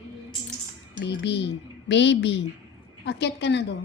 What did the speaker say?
Baby. Baby. Akyat ka na do.